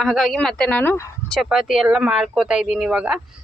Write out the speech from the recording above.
ಹಾಗಾಗಿ ಮತ್ತೆ ನಾನು ಚಪಾತಿ ಎಲ್ಲ ಮಾಡ್ಕೋತಾ ಇದ್ದೀನಿ ಇವಾಗ.